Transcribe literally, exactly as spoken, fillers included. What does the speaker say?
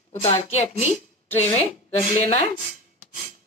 उतार के अपनी ट्रे में रख लेना है।